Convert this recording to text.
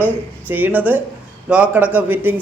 ചെയ്യണത് ലോക്കടക്കം ഫിറ്റിങ്സ്.